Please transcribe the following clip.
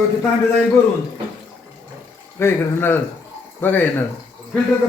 ते तांबे जाईल भरून. काय इकडे नळ बघा, हे नळ फिल्टर.